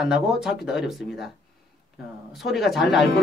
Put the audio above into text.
안 나고 잡기도 어렵습니다. 소리가 잘 날.